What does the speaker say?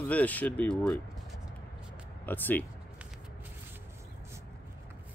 This should be root. Let's see.